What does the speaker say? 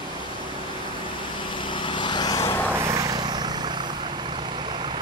(no speech)